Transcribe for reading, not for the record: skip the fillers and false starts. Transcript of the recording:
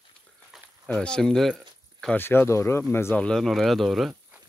Evet, şimdi karşıya doğru, mezarlığın oraya doğru.